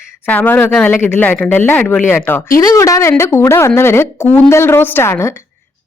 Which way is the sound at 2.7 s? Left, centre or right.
Left.